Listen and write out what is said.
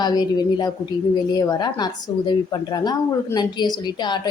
காவேரி வெண்ணிலா கூட்டிகின்னு வெளியே வரா. நர்ஸு உதவி பண்ணுறாங்க. அவங்களுக்கு நன்றியை சொல்லிவிட்டு ஆட்டோ.